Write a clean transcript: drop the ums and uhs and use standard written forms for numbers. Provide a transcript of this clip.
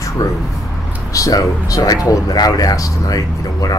True. So I told him that I would ask tonight, what